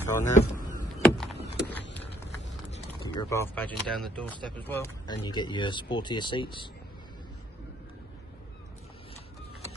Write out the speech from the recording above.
Car now. Get your Abarth badging down the doorstep as well, and you get your sportier seats.